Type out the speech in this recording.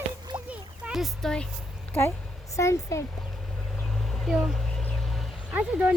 दिसतोय. काय? सनसेट तो असं दोन.